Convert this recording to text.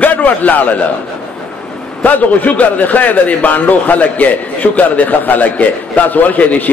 ګډوډ لاړل. تاسو خو شکر دی خیر دی بانډو خلک کې، شکر دی ښه خلک کې، تاسو ورشئ.